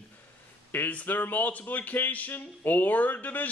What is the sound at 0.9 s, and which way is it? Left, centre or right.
Speech, left.